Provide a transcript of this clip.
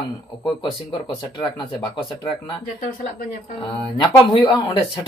ᱚᱠᱚᱭ ᱠᱚ ᱥᱤᱝᱜᱚᱨ ᱠᱚ ᱥᱮᱴᱮᱨ ᱟᱠᱟᱱᱟ ᱥᱮ ᱵᱟᱠᱚ ᱥᱮᱴᱮᱨ ᱟᱠᱟᱱᱟ, ᱡᱚᱛᱚ ᱦᱚᱲ ᱥᱟᱞᱟᱜ ᱵᱚᱱ ᱧᱟᱯᱟᱢ ᱧᱟᱯᱟᱢ ᱦᱩᱭᱩᱜᱼᱟ ᱚᱸᱰᱮ ᱥᱮᱴᱮᱨ᱾